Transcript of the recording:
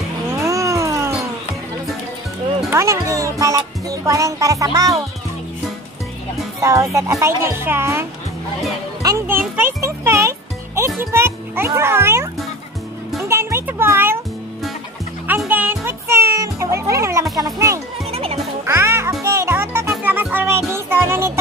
Mao nang gipalat gikuanan para sabaw. So set aside na siya. And then first thing first is you put a little oil. And then wait to boil. And then put some, wala naman lamas-lamas na eh. Ah, okay. The utok has lamas already, so no need to.